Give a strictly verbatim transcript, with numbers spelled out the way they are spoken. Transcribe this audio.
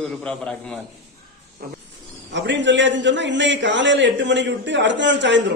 ஒரு ப்ராப்பர் ஆக்குமா அப்படின்னு சொல்லியாச்சுன்னு சொன்னா இன்னைக்கு காலையில எட்டு மணிக்கு விட்டு அடுத்த நாள் சாயந்தரம்.